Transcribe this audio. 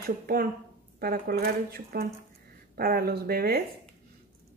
Chupón, para colgar el chupón para los bebés.